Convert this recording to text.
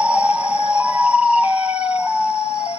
(no speech)